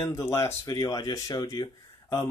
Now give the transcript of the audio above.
In the last video I just showed you.